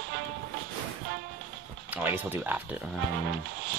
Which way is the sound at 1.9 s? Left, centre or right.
Centre.